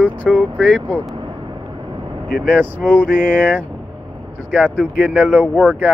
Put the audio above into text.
YouTube people. Getting that smoothie in. Just got through getting that little workout.